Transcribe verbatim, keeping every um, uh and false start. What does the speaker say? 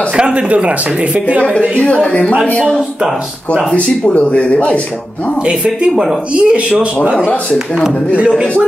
Huntington Russell, efectivamente. Que había aprendido en Alemania Alphonse Tass, con los discípulos de, de Weishaupt, ¿no? Efectivamente, bueno, y ellos... O no, Russell, tengo entendido. Lo que